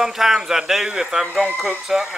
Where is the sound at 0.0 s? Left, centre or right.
Centre.